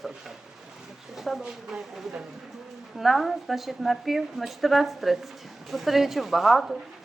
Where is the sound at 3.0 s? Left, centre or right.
Centre.